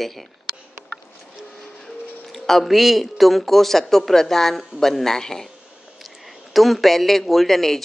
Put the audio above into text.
हैं। अभी तुमको सतोप्रधान बनना है। तुम पहले गोल्डन एज।